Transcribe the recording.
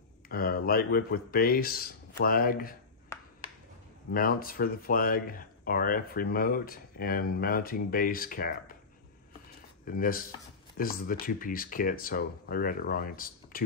Lightwhip with base, flag, mounts for the flag, RF remote, and mounting base cap. And this is the two-piece kit, so I read it wrong. It's two